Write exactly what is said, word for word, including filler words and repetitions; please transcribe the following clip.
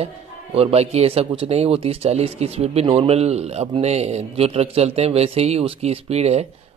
और बाकी ऐसा कुछ नहीं, वो तीस चालीस की स्पीड भी नॉर्मल अपने जो ट्रक चलते हैं वैसे ही उसकी स्पीड है।